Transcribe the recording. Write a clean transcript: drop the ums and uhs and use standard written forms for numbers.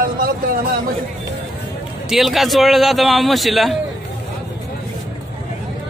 तेल का चोळलं जातं मामा म्हशीला?